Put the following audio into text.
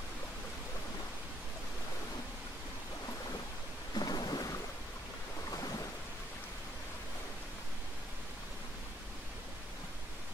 (no speech)